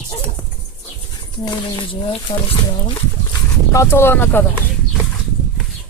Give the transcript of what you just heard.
Böyle iyice karıştıralım. Katı olana kadar.